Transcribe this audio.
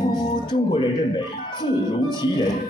中国人认为字如其人。